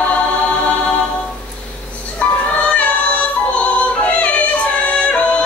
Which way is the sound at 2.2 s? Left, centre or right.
Left.